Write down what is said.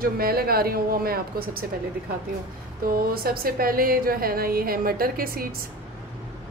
जो मैं लगा रही हूँ वो मैं आपको सबसे पहले दिखाती हूँ। तो सबसे पहले जो है ना ये है मटर के सीड्स।